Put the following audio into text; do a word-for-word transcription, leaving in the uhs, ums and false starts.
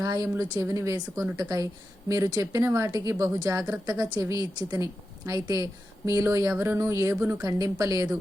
అభిప్రాయములు చెవిని వేసుకొనుటకై మీరు చెప్పిన వాటికి బహు జాగ్రత్తగా చెవి ఇచ్చితిని. అయితే మీలో ఎవరునూ యోబును ఖండింపలేదు.